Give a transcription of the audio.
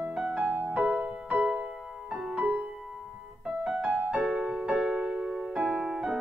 (no speech)